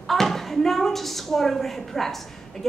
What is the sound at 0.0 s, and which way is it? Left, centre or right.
A woman's voice, centre.